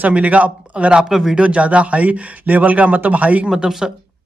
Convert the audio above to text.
मिलेगा। अगर आपका वीडियो ज़्यादा हाई लेवल का मतलब हाई मतलब।